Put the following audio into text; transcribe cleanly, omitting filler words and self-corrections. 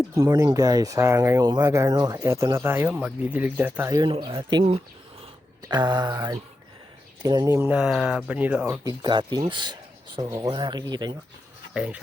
Good morning guys, ngayong umaga, no, eto na tayo, magdidilig na tayo ng ating tinanim na vanilla orchid cuttings. So kung nakikita nyo, ayan siya.